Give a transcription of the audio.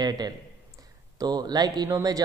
Airtel. तो like इनो में।